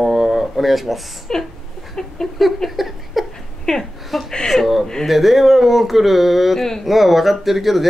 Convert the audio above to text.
お願いします。そうで、電話も来るのは分かってるけど、電